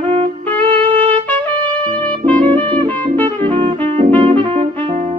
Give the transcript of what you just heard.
(no speech)